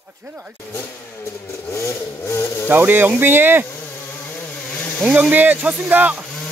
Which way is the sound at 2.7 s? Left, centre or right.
Right.